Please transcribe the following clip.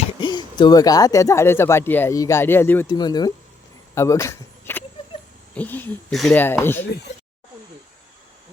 तो बघा, त्या झाडाच्या पाठी आहे. ही गाडी आली होती म्हणून. हा बघ, इकडे आहे.